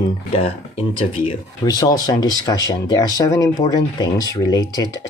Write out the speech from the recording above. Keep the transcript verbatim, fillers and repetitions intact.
The interview. Results and discussion. There are seven important things related.